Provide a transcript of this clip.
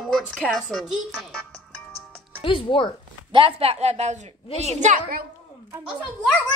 Wart's castle. DK. Who's Wart? That's that Bowser. This is Wart, bro. Also, Wart,